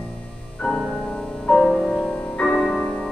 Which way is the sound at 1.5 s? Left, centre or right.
Left.